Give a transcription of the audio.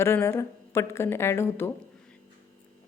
Runner पटकन add होतो.